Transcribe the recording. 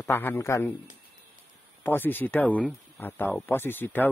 Pertahankan posisi daun atau posisi daun.